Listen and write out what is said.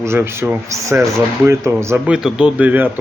Вже все забито, забито до 9.